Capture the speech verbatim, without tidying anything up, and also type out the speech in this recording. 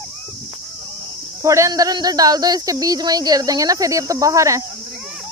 थोड़े अंदर अंदर डाल दो, इसके बीज वहीं गिर देंगे ना फिर, ये तो बाहर है।